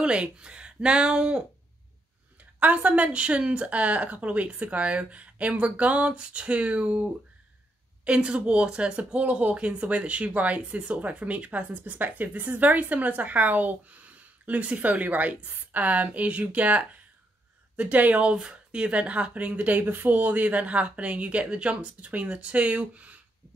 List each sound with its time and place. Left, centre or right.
0.0 s speech: centre
2.6 s a woman's voice: right